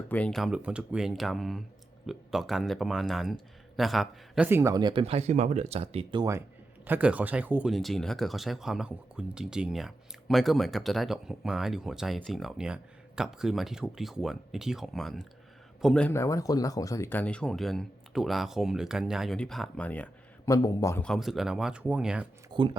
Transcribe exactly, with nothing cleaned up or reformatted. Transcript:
เวรกรรมหลุดพ้นจากเวรกรรมต่อกันอะไรประมาณนั้นนะครับ และสิ่งเหล่านี้เป็นไพ่ขึ้นมาว่า The Justice ด้วย ถ้าเกิดเขาใช่คู่คุณจริงๆ หรือถ้าเกิดเขาใช่ความรักของคุณจริงๆเนี่ย มันก็เหมือนกับจะได้ดอกไม้หรือหัวใจสิ่งเหล่านี้กลับคืนมาที่ถูกที่ควรในที่ของมัน ผมเลยทำนายว่าคนรักของชาวราศีกันย์ในช่วงเดือนตุลาคมหรือกันยายนที่ผ่านมาเนี่ย มันบ่งบอกถึงความรู้สึกแล้วนะว่าช่วงเนี้ยคุณ